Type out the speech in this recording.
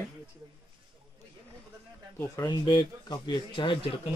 तो front bag काफ़ी अच्छा है, जरकन।